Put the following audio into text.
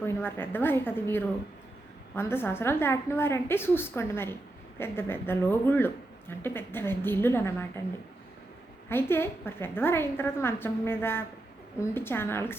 పోయిన వారు పెద్దవారే కదా వీరు. 100 సంవత్సరాలు దాటిన వారంటే చూసుకోండి మరి, పెద్ద పెద్ద లోగుళ్ళు అంటే పెద్ద పెద్ద ఇల్లులు అన్నమాట అండి. అయితే మరి పెద్దవారు అయిన తర్వాత మంచం మీద ఉండి చానాళ్ళకి.